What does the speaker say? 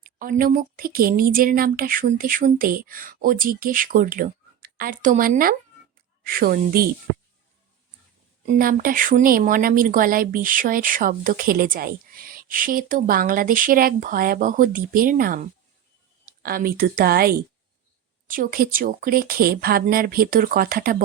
অন্য মুখ থেকে নিজের নামটা শুনতে শুনতে ও জিজ্ঞেস করল, আর তোমার নাম? সন্দীপ। নামটা শুনে মনামির গলায় বিস্ময়ের শব্দ খেলে যায়। সে তো বাংলাদেশের এক ভয়াবহ দ্বীপের নাম। আমি তো তাই। চোখে চোখ রেখে ভাবনার ভেতর কথাটা।